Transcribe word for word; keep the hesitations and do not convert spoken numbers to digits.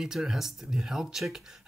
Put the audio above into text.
Has the health check.